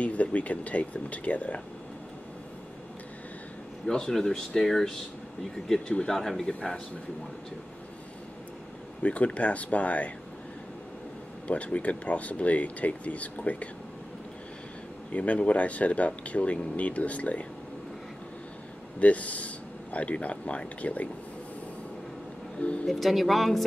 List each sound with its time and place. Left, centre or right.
0.0 s speech: left
3.9 s speech: left
9.0 s speech: left
11.4 s speech: left
15.1 s speech: left
18.9 s a man's voice: left
22.8 s speech: centre